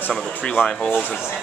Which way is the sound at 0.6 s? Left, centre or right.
Left.